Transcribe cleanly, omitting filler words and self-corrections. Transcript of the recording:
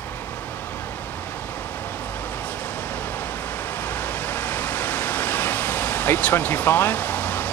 8:25.